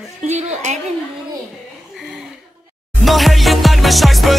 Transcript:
Little Ed and Little. Når helgen nærmer seg, spør.